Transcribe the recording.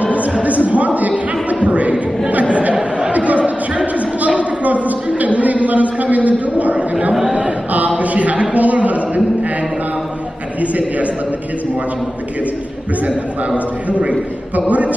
This is hardly a Catholic parade. Because the church is closed across the street. They wouldn't even let us come in the door, you know. But she had to call her husband, and he said yes, let the kids march and let the kids present the flowers to Hillary. But what a